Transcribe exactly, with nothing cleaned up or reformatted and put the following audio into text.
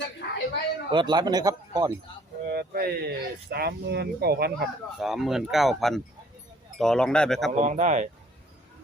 เปิดร้านไปไหนครับพ่อนี่ เปิดไปสามหมื่นเก้าพันครับ สามหมื่นเก้าพันต่อรองได้ไหมครับผม ต่อรองได้